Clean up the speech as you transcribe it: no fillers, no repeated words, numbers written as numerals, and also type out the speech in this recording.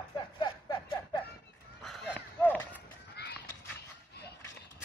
Back, back, back, back, back. Yeah, go.